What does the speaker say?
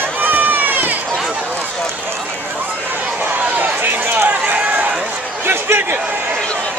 Same guy. Just dig it!